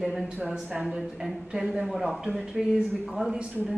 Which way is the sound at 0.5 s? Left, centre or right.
Centre.